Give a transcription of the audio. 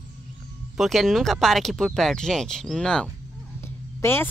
Porque ele nunca para aqui por perto, gente. Não. Pensa.